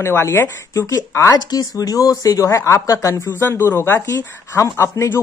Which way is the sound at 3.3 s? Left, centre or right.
Left.